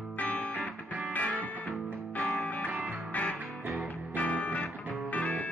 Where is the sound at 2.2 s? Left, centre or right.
Centre.